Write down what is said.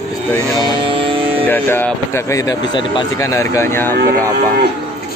Seperti ini teman. Tidak ada pedagang, tidak bisa dipastikan harganya berapa.